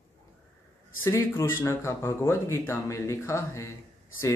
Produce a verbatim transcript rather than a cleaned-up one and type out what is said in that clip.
श्री कृष्ण का भगवत गीता में लिखा है।